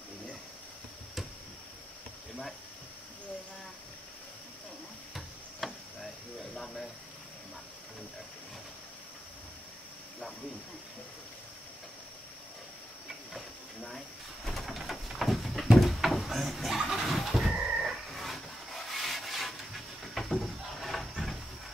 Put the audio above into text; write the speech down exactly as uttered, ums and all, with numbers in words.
Đi nhé. Để máy. Người là Đấy, như vậy làm đây. Mặt làm đi. Này.